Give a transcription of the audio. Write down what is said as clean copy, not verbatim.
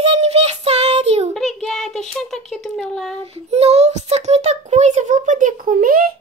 Aniversário! Obrigada, senta aqui do meu lado. Nossa, quanta coisa, eu vou poder comer?